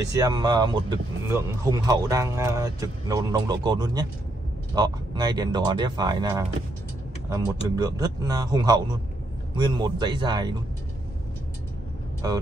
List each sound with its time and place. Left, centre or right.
0.0 s speech: centre
7.7 s speech: centre